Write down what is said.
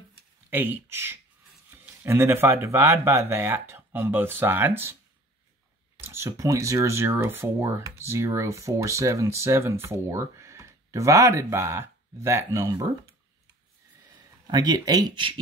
H. And then if I divide by that on both sides, so 0.00404774 divided by that number, I get H